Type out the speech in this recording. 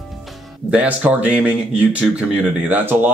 NASCAR gaming YouTube community. That's a lot.